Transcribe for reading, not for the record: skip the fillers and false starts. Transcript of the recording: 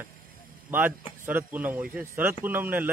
બાદ શરદ પૂનમ હોય છે. શરદ પૂનમને.